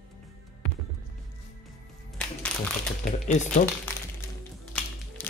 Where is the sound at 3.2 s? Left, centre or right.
Left.